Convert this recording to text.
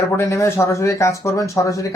এয়ারপোর্টে নেমে সরাসরি কাজ করবেন, সরাসরি।